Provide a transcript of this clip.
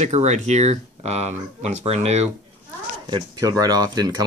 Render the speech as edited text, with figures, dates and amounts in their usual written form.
Sticker right here, when it's brand new, it peeled right off, didn't come.